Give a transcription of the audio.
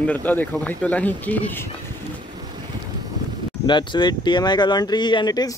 सुंदरता देखो भाई टोलानी की। That's with TMI का laundry and it is.